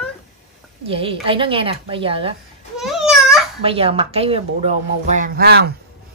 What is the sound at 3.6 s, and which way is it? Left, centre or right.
Speech, centre.